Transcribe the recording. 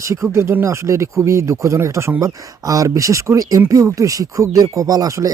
শিক্ষকদের জন্য আসলে এটি খুবই দুঃখজনক একটা সংবাদ। আর বিশেষ করে এমপিওভুক্ত শিক্ষকদের কপাল আসলে।